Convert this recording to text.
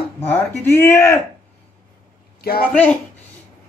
बाहर किती? क्या? बापरे.